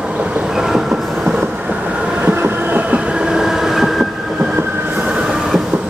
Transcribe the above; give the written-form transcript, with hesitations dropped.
(no speech)